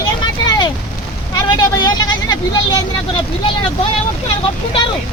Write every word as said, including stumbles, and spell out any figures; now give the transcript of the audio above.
ఏం మాట్లాడాలి? అరవై డెబ్బై ఏళ్ళ కలిసి నా పిల్లలు లేని నాకు నా పిల్లలు గోడ కొట్టుకున్నారు, కొట్టుకుంటారు.